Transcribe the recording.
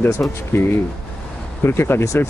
솔직히 그렇게까지 쓸.